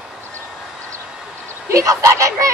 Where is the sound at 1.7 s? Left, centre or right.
Right.